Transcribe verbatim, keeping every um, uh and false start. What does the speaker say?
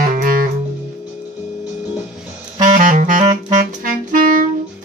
(no speech)